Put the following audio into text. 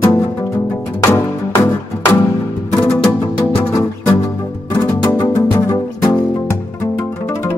(no speech)